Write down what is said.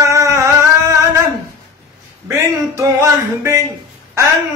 بنت وهب.